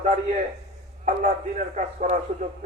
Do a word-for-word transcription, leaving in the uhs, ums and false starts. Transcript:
দাঁড়িয়ে আল্লাহর দ্বীনের কাজ করার সুযোগ।